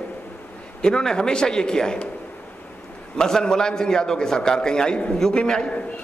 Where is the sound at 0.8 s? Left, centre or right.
Centre.